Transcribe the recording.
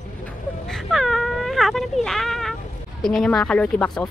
Ah, haba ng pila. Tingnan niyo mga kalorky box office.